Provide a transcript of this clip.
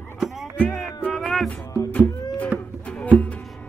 Come on, get it, brothers.